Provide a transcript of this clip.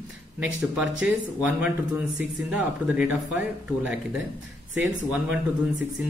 Next purchase 1/1/2006 ಇಂದ up to the date of fire 2 lakh ಇದೆ. Sales 1/1/2006.